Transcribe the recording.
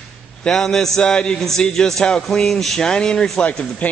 Down this side, you can see just how clean, shiny, and reflective the paint.